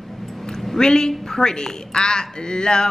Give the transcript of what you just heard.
Really pretty. I love